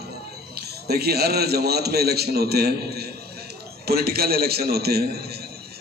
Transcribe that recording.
देखिए, हर जमात में इलेक्शन होते हैं, पॉलिटिकल इलेक्शन होते हैं।